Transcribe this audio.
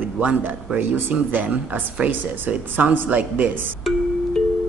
With one dot. We're using them as phrases. So it sounds like this.